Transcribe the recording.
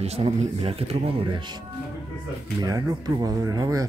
Mirad qué probadores. Mirad los probadores. Ahora voy a